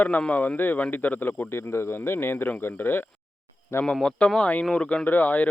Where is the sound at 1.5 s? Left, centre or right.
Left.